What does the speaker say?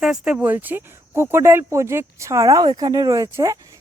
আস্তে বলছি, crocodile project ছাড়াও এখানে রয়েছে।